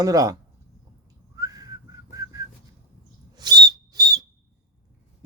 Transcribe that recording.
마누라.